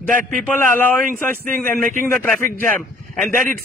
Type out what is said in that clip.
That people are allowing such things and making the traffic jam, and that.